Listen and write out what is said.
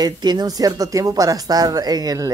Tiene un cierto tiempo para estar en el